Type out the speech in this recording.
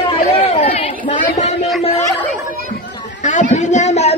Ayo, mama, mama. Abinya Mbak.